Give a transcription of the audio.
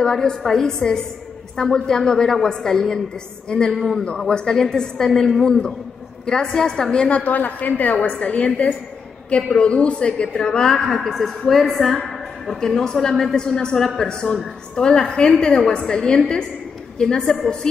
Varios países están volteando a ver Aguascalientes en el mundo. Aguascalientes está en el mundo. Gracias también a toda la gente de Aguascalientes que produce, que trabaja, que se esfuerza, porque no solamente es una sola persona, es toda la gente de Aguascalientes quien hace posible.